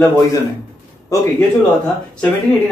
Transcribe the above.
लवोइजर ने। ओके, ये जो लॉ था 1789।